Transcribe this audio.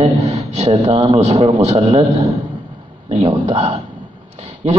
शैतान उस पर मुसल्लत नहीं होता। ये जो